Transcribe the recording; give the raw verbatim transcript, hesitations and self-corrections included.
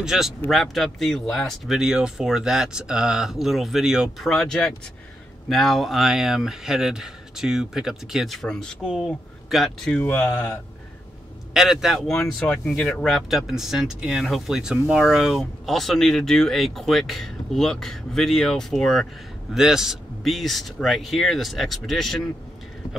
Just wrapped up the last video for that uh, little video project. Now I am headed to pick up the kids from school. Got to uh, edit that one so I can get it wrapped up and sent in hopefully tomorrow. Also need to do a quick look video for this beast right here, this Expedition.